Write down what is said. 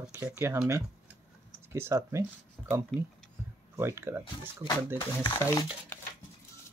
क्या क्या हमें इसके साथ में कंपनी प्रोवाइड कराती है। इसको कर देते हैं साइड।